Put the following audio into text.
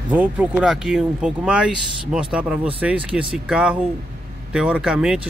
Vou procurar aqui um pouco mais, mostrar para vocês que esse carro teoricamente